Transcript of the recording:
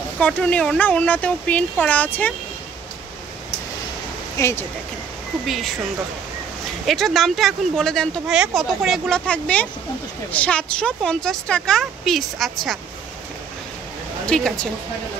Courtney ওড়না, ওড়নাতেও print করা আছে। এই যে দেখেন, খুবই সুন্দর। এটার দামটা এখন বলে দেন তো ভাইয়া, কত করে এগুলো থাকবে? 750 টাকা পিস। আচ্ছা ঠিক আছে।